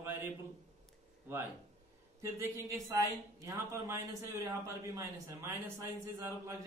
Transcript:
Variable y। फिर देखेंगे sign, यहाँ पर माइनस है और यहाँ पर भी माइनस है, माइनस साइन से जरब लग।